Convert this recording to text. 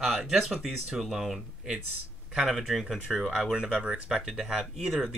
Just with these two alone, it's kind of a dream come true. I wouldn't have ever expected to have either of